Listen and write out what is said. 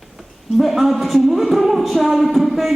А чому ви промовчали про те,